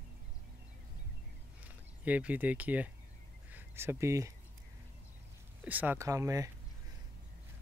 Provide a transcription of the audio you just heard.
ये भी देखिए सभी शाखा में।